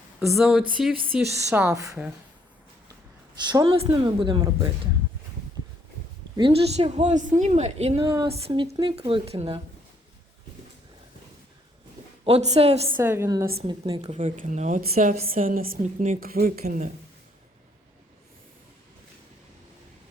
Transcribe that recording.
За оці всі шафи. Що ми з ними будемо робити? Він же ж його зніме і на смітник викине. Оце все він на смітник викине, оце все на смітник викине.